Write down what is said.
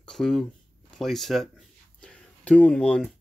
Clue playset, 2-in-1.